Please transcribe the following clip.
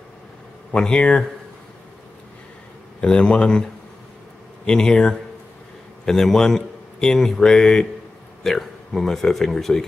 One here, and then one in here, and then one in right there. Move my fat finger so you